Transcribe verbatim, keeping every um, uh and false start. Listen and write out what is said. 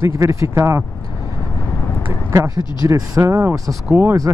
Tem que verificar caixa de direção, essas coisas.